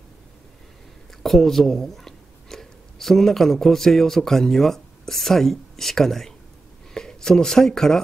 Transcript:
構造。その中の構成要素間には差異しかない。その差異から。